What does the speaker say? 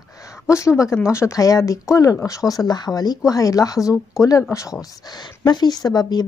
أسلوبك النشط هيعدي كل الأشخاص اللي حواليك وهيلاحظوا كل الأشخاص، مفيش سبب.